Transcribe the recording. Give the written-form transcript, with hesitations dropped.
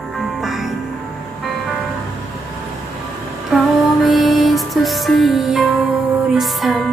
I'm fine. Promise to see you this.